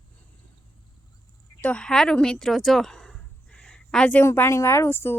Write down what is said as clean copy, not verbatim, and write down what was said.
તો સારું મિત્રો, જો આજે હું પાણી વાળું છું.